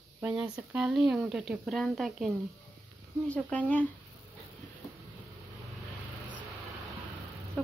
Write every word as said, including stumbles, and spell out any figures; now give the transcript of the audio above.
Banyak sekali yang udah diberantak ini. Ini sukanya.